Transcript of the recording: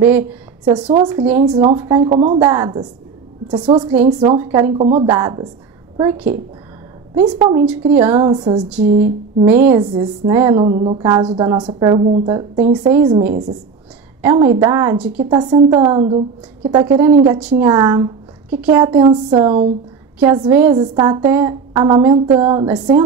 Se as suas clientes vão ficar incomodadas, se as suas clientes vão ficar incomodadas. Por quê? Principalmente crianças de meses, né? No caso da nossa pergunta, tem 6 meses. É uma idade que está sentando, que está querendo engatinhar, que quer atenção, que às vezes está até amamentando, sendo